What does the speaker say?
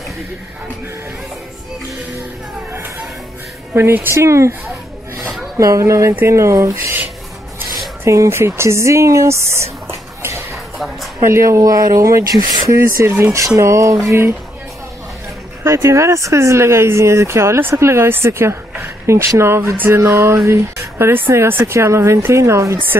Bonitinho. 9,99. Tem enfeitezinhos. Ali é o aroma diffuser, 29. Ai, tem várias coisas legaisinhas aqui, ó. Olha só que legal esse aqui, ó. 29, 19. Olha esse negócio aqui, ó, 99 de